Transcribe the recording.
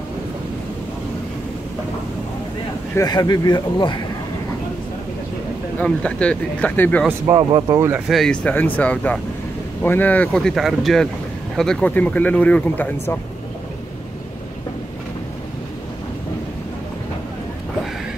يا حبيبي يا الله. نعم تحت يبيعوا صبابط والعفايس تاع نساء وتاع، وهنا côté تاع الرجال. هذا ال côté ما كان لا نوريه لكم تاع نساء.